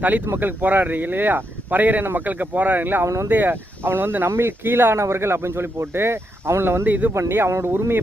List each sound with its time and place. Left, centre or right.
0.3 s speech: right